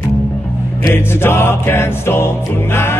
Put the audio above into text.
It's a dark and stormful night.